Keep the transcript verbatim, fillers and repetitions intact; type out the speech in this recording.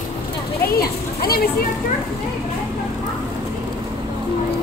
Hey, I didn't even see your shirt today, but I.